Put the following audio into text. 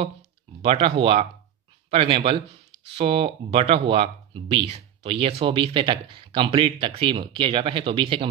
बटा हुआ, for example 100 बटा हुआ 20, तो ये 120 पे तक कंप्लीट तकसीम किया जाता है। तो 20 एकम।